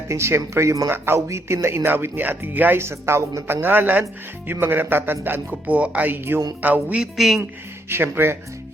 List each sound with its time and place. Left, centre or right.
0.1 s speech: right
7.0 s speech: centre
7.9 s speech: right